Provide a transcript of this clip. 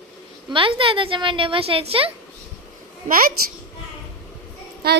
बस दादाच्या मांडीवर बसायचं बस.